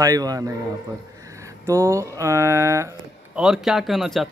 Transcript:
भाई बहन है यहाँ पर। तो और क्या कहना चाहते?